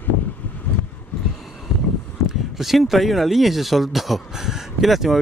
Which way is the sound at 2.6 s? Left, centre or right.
Centre.